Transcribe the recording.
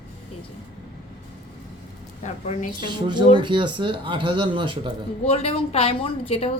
এই যে। তারপর নেক্সট। সূর্যমুখী আছে 8,900 টাকা। গোল্ড এবং ডায়মন্ড যেটা।